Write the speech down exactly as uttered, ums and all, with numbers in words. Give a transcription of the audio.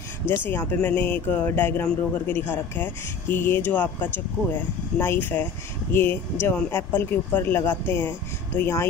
जैसे यहाँ पे मैंने एक डायग्राम ड्रॉ करके दिखा रखा है कि ये जो आपका चक्कू है, नाइफ़ है, ये जब हम एप्पल के ऊपर लगाते हैं तो यहाँ।